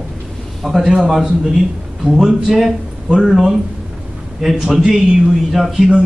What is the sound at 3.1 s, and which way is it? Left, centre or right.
A man's voice, centre.